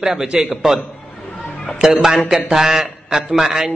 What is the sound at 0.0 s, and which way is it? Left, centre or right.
Speech, centre.